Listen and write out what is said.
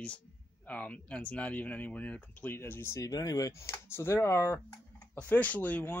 And it's not even anywhere near complete, as you see. But anyway, so there are officially 1,